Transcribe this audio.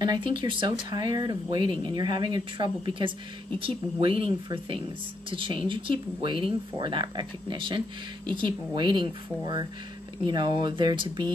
And I think you're so tired of waiting and you're having a trouble because you keep waiting for things to change. You keep waiting for that recognition. You keep waiting for, you know, there to be